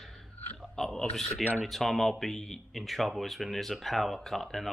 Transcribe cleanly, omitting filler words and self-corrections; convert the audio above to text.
Obviously, the only time I'll be in trouble is when there's a power cut. Then